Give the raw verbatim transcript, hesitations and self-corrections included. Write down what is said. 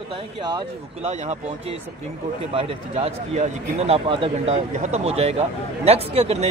बताएं कि आज वकला यहाँ पहुंचे, सुप्रीम कोर्ट के बाहर एहतजाज किया, यकीनन आप आधा घंटा ये ख़त्म हो जाएगा, नेक्स्ट क्या करने?